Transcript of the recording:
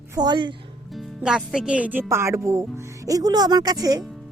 ফল গাছ থেকে এই যে পারবো, এগুলো আমার কাছে।